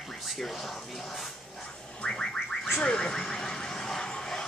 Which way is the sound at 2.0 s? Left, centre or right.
Left.